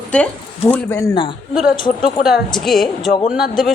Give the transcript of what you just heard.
ভুলবেন না। বন্ধুরা, ছোট্ট করে আজকে জগন্নাথ দেবের।